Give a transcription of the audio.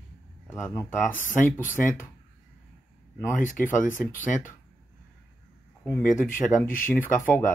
Ela não tá 100%. Não arrisquei fazer 100%, com medo de chegar no destino e ficar folgado.